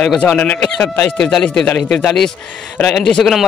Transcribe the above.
रहेको छ 98 27 43 43 43 र एनटिसीको नम्बर।